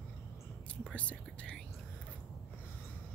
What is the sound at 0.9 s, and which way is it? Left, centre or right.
Whispering, centre.